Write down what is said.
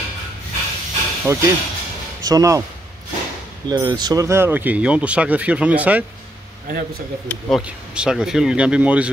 Okay, so now level is over there. Okay, you want to suck the fuel from inside? I have to suck the fuel. Okay, suck the fuel, it's gonna be more easy.